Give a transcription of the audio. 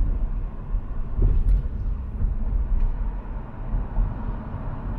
(no speech)